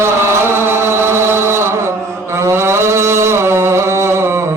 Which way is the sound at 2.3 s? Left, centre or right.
Right.